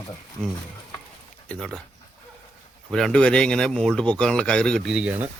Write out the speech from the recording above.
ഇരുന്നോട്ടെ. അപ്പോൾ രണ്ടുപേരെയും ഇങ്ങനെ മുകളിട്ട് പൊക്കാനുള്ള കയറ് കെട്ടിയിരിക്കുകയാണ്.